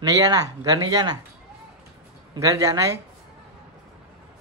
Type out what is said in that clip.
नहीं आना घर, नहीं जाना घर, जाना है।